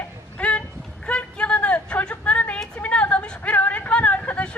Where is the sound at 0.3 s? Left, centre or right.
Centre.